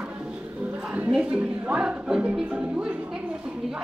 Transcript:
Nesiklijuoja, tu patepei klijų ir vis tiek nesiklijuoja.